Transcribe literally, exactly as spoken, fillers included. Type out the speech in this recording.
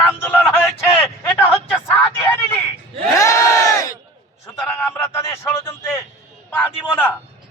আন্দোলন হয়েছে, এটা হচ্ছে সাদিয়ানি লীগ। সুতরাং আমরা তাদের ষড়যন্ত্রে পা দিব না।